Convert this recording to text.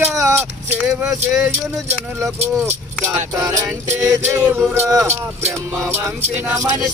సేవ చేయును జనులకు. డాక్టర్ అంటే దేవుడురా, బ్రహ్మ పంపిన మనిషి.